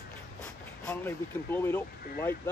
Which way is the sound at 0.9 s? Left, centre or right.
Centre.